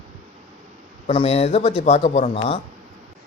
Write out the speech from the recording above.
இப்போ நம்ம எதை பற்றி பார்க்க போகிறோம்னா,